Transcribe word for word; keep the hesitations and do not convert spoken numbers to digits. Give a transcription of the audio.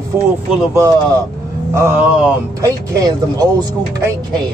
Full, full of uh, um, paint cans, them old school paint cans.